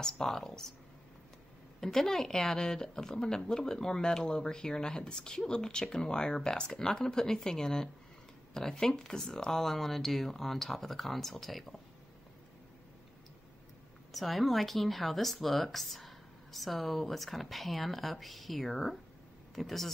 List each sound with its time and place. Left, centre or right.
0.0 s a woman's voice: centre
1.8 s a woman's voice: centre
14.1 s speech: centre